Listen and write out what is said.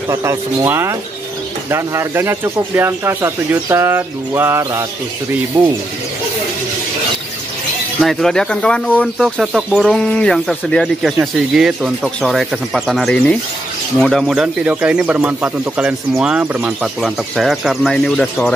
Total semua. Dan harganya cukup di angka 1.200.000. Nah, itulah dia kan kawan untuk stok burung yang tersedia di kiosnya Sigit untuk sore kesempatan hari ini. Mudah-mudahan video kali ini bermanfaat untuk kalian semua, bermanfaat pula untuk saya karena ini udah sore.